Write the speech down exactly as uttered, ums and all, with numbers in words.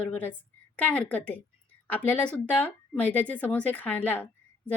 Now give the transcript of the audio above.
बरोबरच काय हरकत आहे आपल्यालासुद्धा मैद्याचे समोसे खायला. जर.